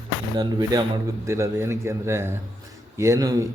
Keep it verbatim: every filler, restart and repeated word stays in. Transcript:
ಇನ್ನೊಂದು ವಿಡಿಯೋ ಮಾಡ್ತಿರೋದು ಏನಕ್ಕೆ ಅಂದರೆ, ಏನು.